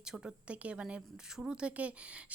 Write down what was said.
ছোটোর থেকে মানে শুরু থেকে।